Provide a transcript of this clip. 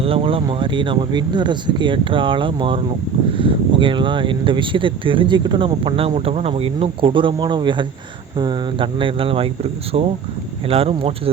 நல்லவங்களாக மாறி நம்ம விண்ணரசுக்கு ஏற்ற ஆளாக மாறணும். ஓகேங்களா? இந்த விஷயத்தை தெரிஞ்சுக்கிட்டும் நம்ம பண்ணாமல் விட்டோம்னா நமக்கு இன்னும் கொடூரமான வியாதி தண்டனை இருந்தாலும் வாய்ப்பு இருக்குது. ஸோ எல்லோரும் மோட்சத்துக்கு.